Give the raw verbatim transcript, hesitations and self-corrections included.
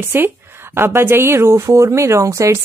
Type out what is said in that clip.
से। अब आ जाइए रो फोर में रॉन्ग साइड।